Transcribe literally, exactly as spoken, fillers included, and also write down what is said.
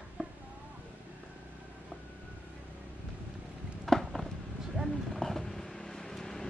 Chị ăn.